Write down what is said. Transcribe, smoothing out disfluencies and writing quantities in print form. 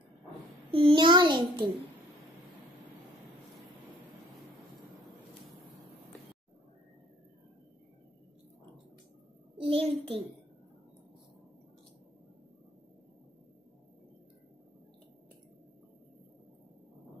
No living thing. Living thing.